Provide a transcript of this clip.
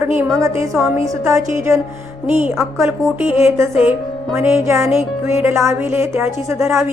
मग ते स्वामी सुताची जननी अक्कलकोटी येतसे. मने ज्याने वेड लाविले त्याचीच धरावी.